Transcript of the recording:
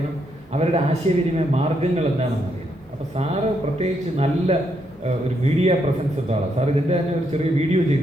അവരുടെ ആശയവിനിമയ മാർഗങ്ങൾ എന്താണെന്ന് അറിയണം. അപ്പോൾ സാറ് പ്രത്യേകിച്ച് നല്ല ഒരു മീഡിയ പ്രസൻസ് ഉള്ള ആളാണ്. സാർ ഇതിന്റെ തന്നെ ഒരു ചെറിയ വീഡിയോ ചെയ്തു.